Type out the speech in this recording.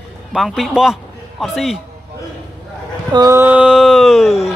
បាំងពីបោះអត់ស៊ីអឺ។